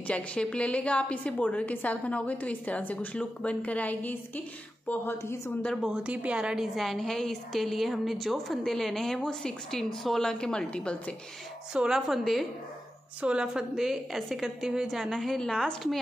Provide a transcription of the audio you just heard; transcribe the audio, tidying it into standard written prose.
Jack shape ले लेगा। आप इसे बॉर्डर के साथ बनाओगे तो इस तरह से कुछ लुक बनकर आएगी इसकी। बहुत ही सुंदर, बहुत ही प्यारा डिज़ाइन है। इसके लिए हमने जो फंदे लेने हैं वो 16 के मल्टीपल से 16 फंदे, 16 फंदे ऐसे करते हुए जाना है। लास्ट में।